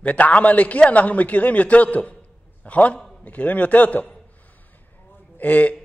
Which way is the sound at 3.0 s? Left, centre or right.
Centre.